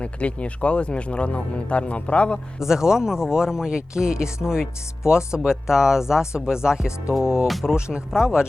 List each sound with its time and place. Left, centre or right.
0.0 s speech: left
2.6 s speech: centre